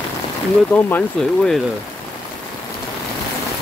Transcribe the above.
因为都满水位了。